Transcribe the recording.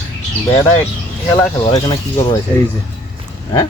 বেড়ায় খেলা খেলার এখানে কি করবো? এই যে। হ্যাঁ।